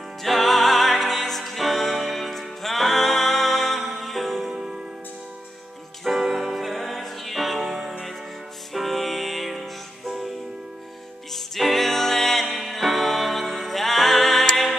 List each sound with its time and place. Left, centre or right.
0.2 s music: centre
4.5 s music: centre
6.0 s music: centre
11.3 s music: centre